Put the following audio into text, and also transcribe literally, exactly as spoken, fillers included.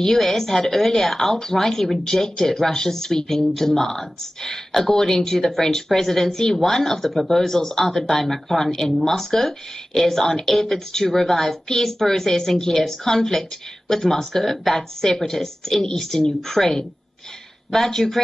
U S had earlier outrightly rejected Russia's sweeping demands. According to the French presidency, one of the proposals offered by Macron in Moscow is on efforts to revive peace process in Kiev's conflict with Moscow-backed separatists in eastern Ukraine. But Ukraine